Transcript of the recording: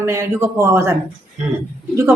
แม่อยู่กับพ่อว่าซั่น อยู่กับ